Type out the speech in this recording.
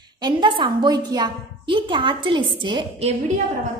എന്താ സംഭവിക്കുക? ഈ കാറ്റലിസ്റ്റ് എവിടെയാ?